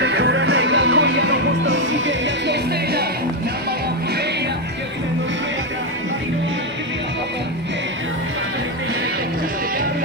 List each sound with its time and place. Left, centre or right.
0.0 s music: right